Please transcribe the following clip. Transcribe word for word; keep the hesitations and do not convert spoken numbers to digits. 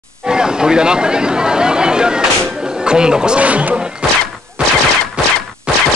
鳥だな。今度こそ。